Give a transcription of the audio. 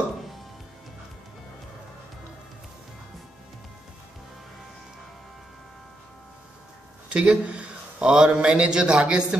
ठीक है। और मैंने जो धागे।